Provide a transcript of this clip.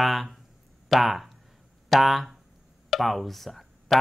Tá, tá, tá, pausa.